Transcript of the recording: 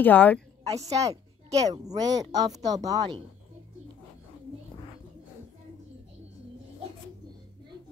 Yard. I said, get rid of the body.